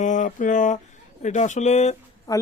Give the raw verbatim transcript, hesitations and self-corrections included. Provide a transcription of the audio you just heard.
আপনারা এটা আসলে।